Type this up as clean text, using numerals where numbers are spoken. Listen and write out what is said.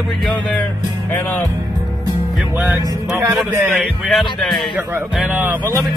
We go there and get waxed by Florida State. We had a day. Yeah, right, okay. And but let me